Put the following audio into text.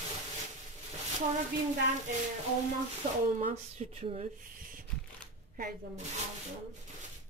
Sonra BİM'den olmazsa olmaz sütümüz. Her zaman aldım.